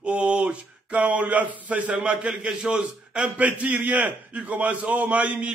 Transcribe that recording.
Oh, quand on lui a fait seulement quelque chose, un petit rien, il commence, oh, m'a humilié.